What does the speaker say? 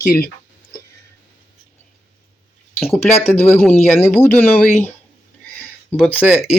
Кіль. Купляти двигун я не буду новий, бо це і